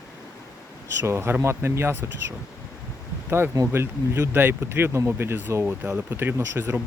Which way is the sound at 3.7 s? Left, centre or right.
Right.